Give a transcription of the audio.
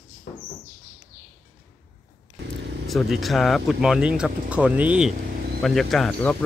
สวัสดีครับ Good morning ครับทุกคนนี่บรรยากาศร